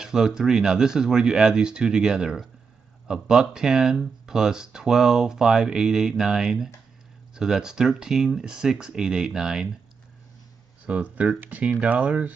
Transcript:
Flow 3. Now this is where you add these two together. $1.10 plus 12,5889. So that's 13,6889. So $13.